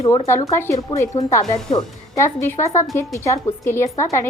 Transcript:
Road, तालुका शिरपूर येथून ताब्यात घेऊन त्यास विश्वासात घेत विचारपूस केली असता त्याने.